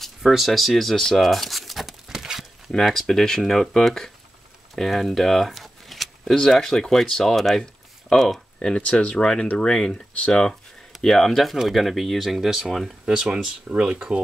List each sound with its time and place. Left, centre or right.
0.5 s speech: centre
2.8 s speech: centre
4.7 s a sound: centre
6.3 s speech: centre
8.5 s speech: centre
11.0 s speech: centre